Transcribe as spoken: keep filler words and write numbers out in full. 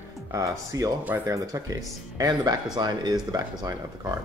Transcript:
uh, seal right there in the tuck case. And the back design is the back design of the card.